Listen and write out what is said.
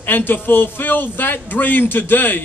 And to fulfill that dream today.